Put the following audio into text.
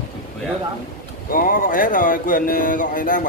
Có gọi hết rồi, Quyền gọi đang.